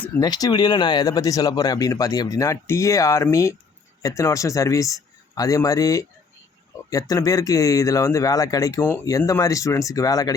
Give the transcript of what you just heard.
Next வீடியோவில் நான் எதை பற்றி சொல்ல போகிறேன் அப்படின்னு பார்த்தீங்க அப்படின்னா, டிஏ ஆர்மி எத்தனை வருஷம் சர்வீஸ், அதே மாதிரி எத்தனை பேருக்கு இதில் வந்து வேலை கிடைக்கும், எந்த மாதிரி ஸ்டூடெண்ட்ஸுக்கு வேலை கிடைக்கும்.